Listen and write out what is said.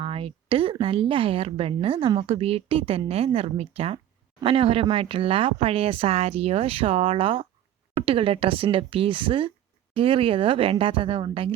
ആയിട്ട് നല്ല hair bun നമുക്ക് വീട്ടിൽ തന്നെ നിർമ്മിക്കാം. മനോഹരമായിട്ടുള്ള പഴയ സാരിയോ ഷോളോ കുട്ടികളുടെ ഡ്രസ്സിന്റെ പീസ് കീറിയതോ വേണ്ടാത്തതോ ഉണ്ടെങ്കിൽ.